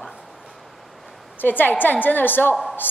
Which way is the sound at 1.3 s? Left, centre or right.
Left.